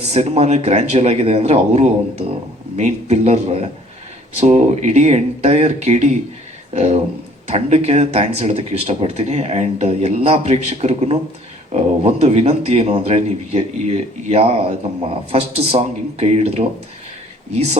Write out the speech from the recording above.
ಸಿನಿಮಾನೇ ಗ್ರ್ಯಾಂಜಲ್ ಆಗಿದೆ ಅಂದರೆ ಅವರು ಒಂದು main pillar. So ಇಡೀ ಎಂಟೈರ್ ಕೆಡಿ ತಂಡಕ್ಕೆ thanks ಹೇಳೋದಕ್ಕೆ ಇಷ್ಟಪಡ್ತೀನಿ. ಆ್ಯಂಡ್ ಎಲ್ಲ ಪ್ರೇಕ್ಷಕರಿಗೂ ಒಂದು ವಿನಂತಿ ಏನು ಅಂದರೆ, ನೀವು ನಮ್ಮ ಫಸ್ಟ್ ಸಾಂಗ್ ಹಿಂಗೆ ಕೈ ಹಿಡಿದ್ರು ಈ.